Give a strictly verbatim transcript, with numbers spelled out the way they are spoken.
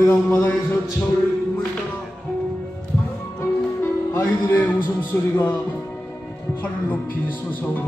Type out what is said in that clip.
앞마당에서 차올린 꿈을 따라 아이들의 웃음소리가 하늘 높이 솟아오르.